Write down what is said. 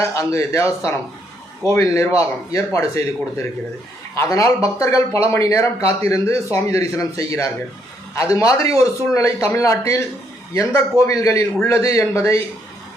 அங்கு தேவஸ்தானம் கோவில் நிர்வாகம் ஏற்பாடு செய்து கொடுத்திருக்கிறது. அதனால் பக்தர்கள் பல மணி நேரம் காத்திருந்து சுவாமி தரிசனம் செய்கிறார்கள். அது மாதிரி ஒரு சூழ்நிலை தமிழ்நாட்டில் எந்த கோவில்களில் உள்ளது என்பதை.